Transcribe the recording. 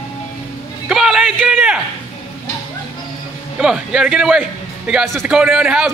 Come on, ladies, get in there. Come on, you gotta get away. They got Sister Cornell in the house.